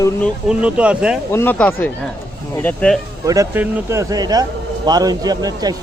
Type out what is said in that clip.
উন্নত আছে। উন্নত আছে। হ্যাঁ, এটাতে ওইটাতে উন্নত আছে। এটা 12 ইঞ্চি আপনার।